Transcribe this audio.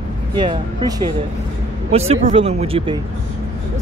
Yeah, appreciate it. What supervillain would you be?